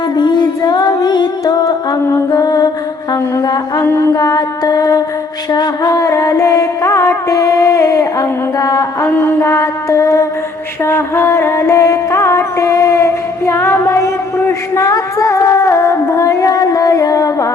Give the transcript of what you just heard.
भिजवितो अंग, अंगा अंगात शहरले काटे, अंगा अंगात शहरले काटे, या बाई कृष्णाचं भयलय.